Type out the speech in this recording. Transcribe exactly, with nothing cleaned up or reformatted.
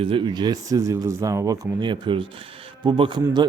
Ücretsiz yıldızname bakımını yapıyoruz. Bu bakımda